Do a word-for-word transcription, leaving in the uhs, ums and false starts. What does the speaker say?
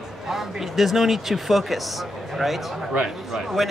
There's no need to focus, right? Right, right. When